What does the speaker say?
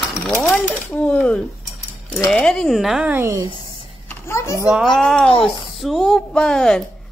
Wonderful, very nice. Wow, super.